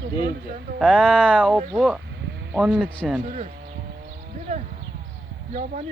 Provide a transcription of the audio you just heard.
Deyince. He, o bu onun için. Çürür. Bir de yabani.